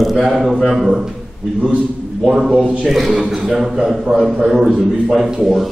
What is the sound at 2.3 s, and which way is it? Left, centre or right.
A man's voice, centre.